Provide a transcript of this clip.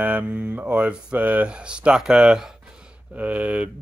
I've stuck a